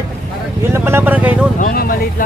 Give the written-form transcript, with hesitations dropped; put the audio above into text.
Yun lang pala barangay noon. Oo nga, maliit lang.